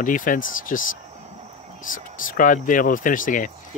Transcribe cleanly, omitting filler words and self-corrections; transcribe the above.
Defense, just describe being able to finish the game.